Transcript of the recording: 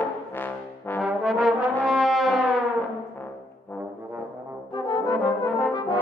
(no speech)